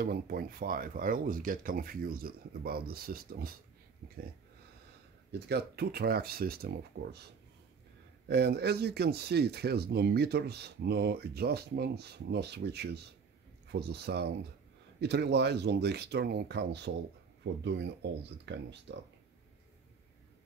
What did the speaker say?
7.5. I always get confused about the systems. Okay, it's got two-track system, of course. And as you can see, it has no meters, no adjustments, no switches for the sound. It relies on the external console for doing all that kind of stuff.